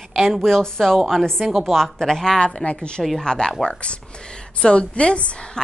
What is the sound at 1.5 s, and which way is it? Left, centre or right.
Speech, centre.